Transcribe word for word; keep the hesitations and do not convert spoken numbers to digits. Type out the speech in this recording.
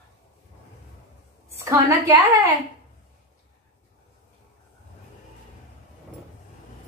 खाना क्या है?